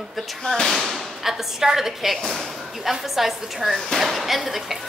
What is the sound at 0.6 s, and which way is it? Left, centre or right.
Speech, centre.